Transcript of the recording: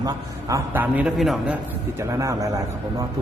เนาะเอาตามนี้นะพี่น้องเนี่ยพิจารณาหลายๆครับผมเนาะ